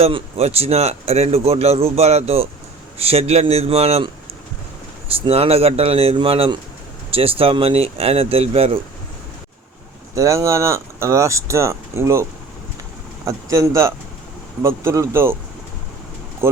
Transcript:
వచ్చిన 2 కోట్ల రూపాయలతో షెడ్ల నిర్మాణం, స్నానఘట్టాల నిర్మాణం చేస్తామని ఆయన తెలిపారు. తెలంగాణ రాష్ట్రంలో అత్యంత భక్తులతో.